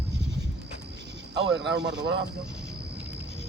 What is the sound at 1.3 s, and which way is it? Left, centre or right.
Speech, right.